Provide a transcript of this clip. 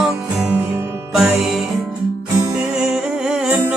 งบินไป คือน